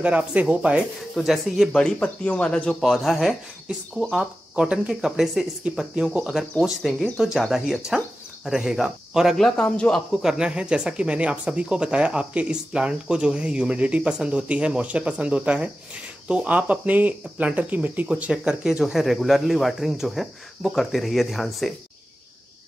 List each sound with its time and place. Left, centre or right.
0.0 s speech: right
1.1 s speech: centre
1.7 s speech: centre
2.8 s speech: centre
9.4 s speech: centre
10.1 s speech: centre